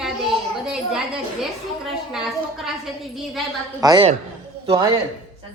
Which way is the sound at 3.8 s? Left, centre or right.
Centre.